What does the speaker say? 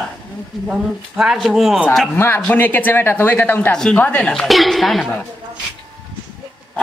हम फाड़ देबू। मार बने के चमेटा तो वही कहता उल्टा कह देना का ना बाबा।